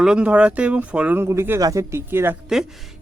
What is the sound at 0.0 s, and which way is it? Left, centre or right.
Speech, centre.